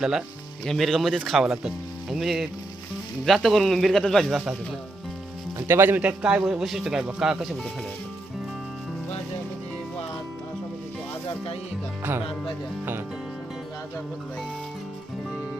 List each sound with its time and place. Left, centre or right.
0.0 s speech: centre
0.6 s speech: centre
5.5 s speech: right
6.0 s speech: centre